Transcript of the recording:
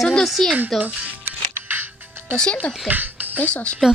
Son 200. ¿200 qué? ¿Pesos? Los